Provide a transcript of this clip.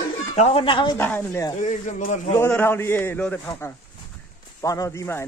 ठाउँको नामै थाहा छैन। एकदम लोदर ठाउँ, ए लोदर ठाउँमा पनौतीमा।